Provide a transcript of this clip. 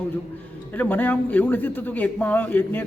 છું. એટલે મને આમ એવું નથી થતું કે એકમાં એકને એક.